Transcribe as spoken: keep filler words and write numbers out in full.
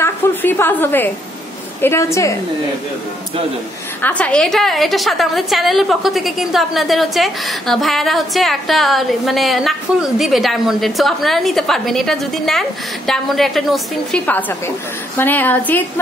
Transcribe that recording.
নাকফুল free পাওয়া যাবে। এটা হচ্ছে আচ্ছা, এটা এটার সাথে আমাদের চ্যানেলের পক্ষ থেকে কিন্তু আপনাদের হচ্ছে ভাইয়ারা হচ্ছে একটা মানে নাকফুল দিবে ডায়মন্ডের, তো আপনারা নিতে পারবেন। এটা যদি নেন ডায়মন্ডের একটা nose pin free পাওয়া যাবে। মানে যেহেতু।